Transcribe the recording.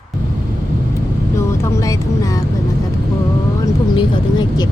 ดูท้องไร่ทุ่งนาก่อนนะคะทุกคน พรุ่งนี้เขาถึงให้เก็บ